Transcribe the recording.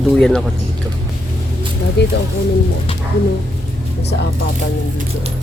Duyan ako dito. Dati ito ang kunin mo. Puno. Nasa apatan nandito.